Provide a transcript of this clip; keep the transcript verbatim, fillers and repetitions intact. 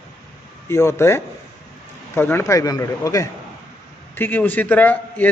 ये होता है thousand five hundred. Okay, ठीक है। उसी तरह ये।